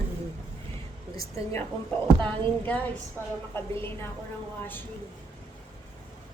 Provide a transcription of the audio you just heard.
Gusto niya akong pautangin, guys, para makabili na ako ng washing.